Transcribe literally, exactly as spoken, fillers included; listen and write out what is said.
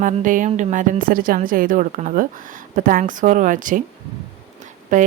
കസ്റ്റമറിന്റെയും demand അനുസരിച്ചാണ് ചെയ്ത് കൊടുക്കുന്നത്. അപ്പോൾ thanks for watching. ഇപ്പോൾ.